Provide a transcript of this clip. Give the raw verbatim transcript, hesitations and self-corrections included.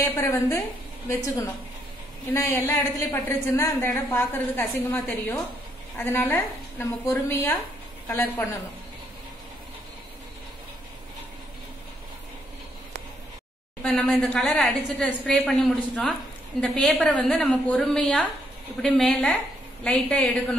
பேப்பரை வந்து வச்சுக்கணும். ஏன்னா எல்லா இடத்துலயும் பட்டுருச்சுன்னா அந்த இடம் பார்க்கறதுக்கு அசிங்கமா தெரியும். அதனால நம்ம பொறுமையா கலர் பண்ணணும். இப்ப நம்ம இந்த கலரை அடிச்சுட்டு ஸ்ப்ரே பண்ணி முடிச்சிட்டோம். இந்த பேப்பரை வந்து நம்ம பொறுமையா இப்படி மேல லைட்டா எடுக்கணும்.